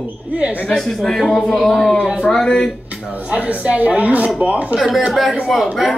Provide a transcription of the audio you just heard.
Yeah, Ain't that his name off of Friday? No, I just sat here. Are you her boss? Hey man, back him up.